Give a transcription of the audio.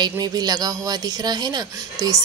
में भी लगा हुआ दिख रहा है ना, तो इस।